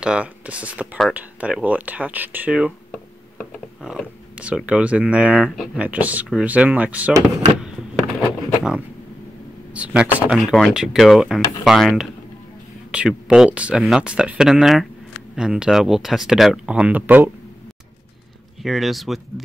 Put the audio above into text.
This is the part that it will attach to. So it goes in there, and it just screws in like so. So next I'm going to go and find two bolts and nuts that fit in there, and we'll test it out on the boat. Here it is with